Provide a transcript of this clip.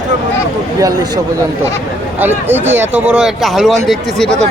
4200 পর্যন্ত। আর এই যে এত বড় একটা হালুয়ান দেখতেছি, এটা তো।